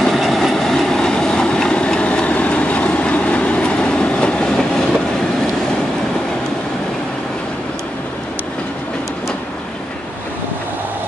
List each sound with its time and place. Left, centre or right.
0.0 s train: centre